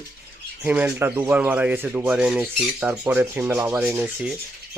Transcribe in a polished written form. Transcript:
ফিমেলটা দুবার মারা গেছে, দুবার এনেছি, তারপরে ফিমেল আবার এনেছি।